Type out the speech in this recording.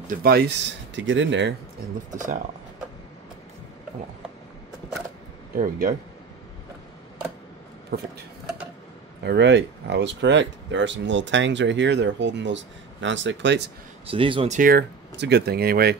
Device to get in there and lift this out. Come on. There we go. Perfect. All right, I was correct. There are some little tangs right here that are holding those nonstick plates. So these ones here, it's a good thing anyway.